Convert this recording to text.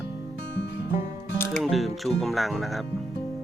เครื่องดื่มชูกำลังนะครับ